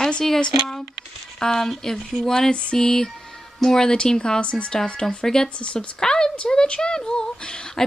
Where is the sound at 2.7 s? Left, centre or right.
Centre.